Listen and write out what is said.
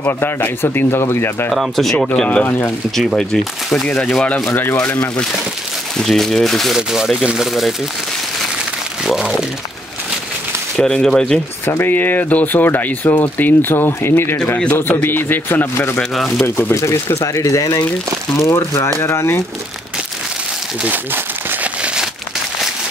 पड़ता है 250-300 का बिक जाता है आराम से शॉर्ट के अंदर। जी भाई जी। कुछ ये रजवाड़े में कुछ। जी ये देखिए रजवाड़े के अंदर वैरायटी। वाह, क्या रेंज है भाई जी? सभी ये 200, 250, 300 इन्हीं रेट का, 220, 190 रुपए का। बिल्कुल बिल्कुल। इसके सारे डिजाइन आएंगे, मोर, राजा रानी। देखिए।